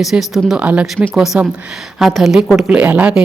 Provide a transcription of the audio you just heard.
చేసేస్తుందో ఆ లక్ష్మి కోసం ఆ తల్లి కొడుకులు ఎలాగైనా.